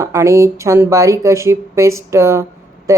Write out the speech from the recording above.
आणि छान बारीक अशी पेस्ट.